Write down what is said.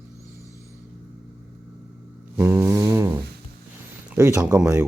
여기 잠깐만.